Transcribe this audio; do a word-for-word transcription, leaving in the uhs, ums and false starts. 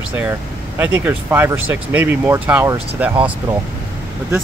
There. I think there's five or six, maybe more towers to that hospital. But this